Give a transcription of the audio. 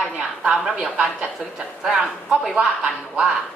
เนี่ยตามระเบียบการจัดซื้อจัดจ้างก็ไปว่ากันว่า